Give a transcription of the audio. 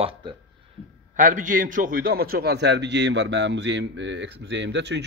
Hərbi geyim çox idi, amma çox az hərbi geyim var mənim muzeyimdə. Çünki